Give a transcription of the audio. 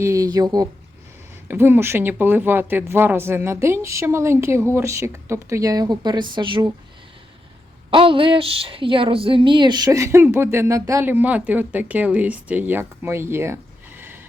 І його вимушені поливати два рази на день, ще маленький горщик, тобто я його пересажу. Але ж я розумію, що він буде надалі мати отаке листя, як моє.